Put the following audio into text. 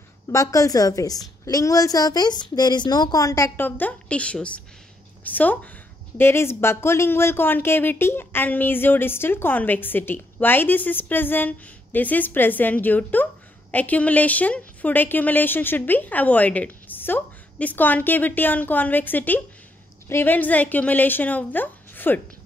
Buccal surface. Lingual surface, there is no contact of the tissues. So there is buccolingual concavity and mesiodistal convexity. Why this is present? This is present due to accumulation. Food accumulation should be avoided. So this concavity and convexity prevents the accumulation of the food.